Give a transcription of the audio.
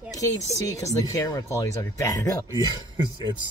Can't see because the camera quality's already bad enough. Yeah, it's.